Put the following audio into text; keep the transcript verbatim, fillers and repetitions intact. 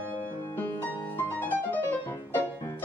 (no speech)